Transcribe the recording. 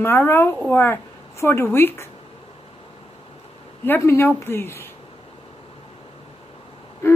Tomorrow or for the week? Let me know, please.